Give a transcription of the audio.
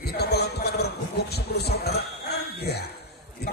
Kita bola pemain nomor punggung 10 saudara Angga.